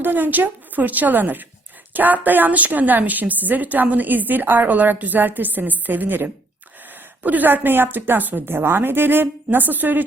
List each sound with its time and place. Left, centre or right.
0.0 s a woman's voice: right